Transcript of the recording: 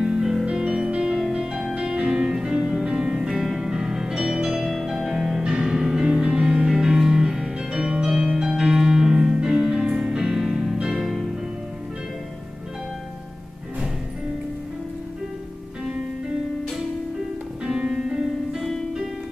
(no speech)